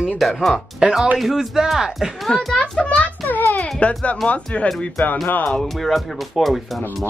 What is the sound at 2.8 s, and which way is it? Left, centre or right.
Speech, centre.